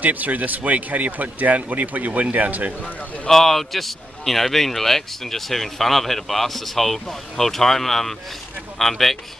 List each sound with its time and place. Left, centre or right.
0.0 s speech: right
3.3 s a man's voice: centre